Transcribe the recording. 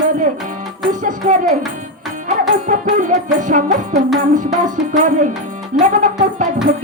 করে, বিশেষ করে আর উপকূলে যে সমস্ত মানুষ বাস করে, লবণাক্ততায় ভোগে।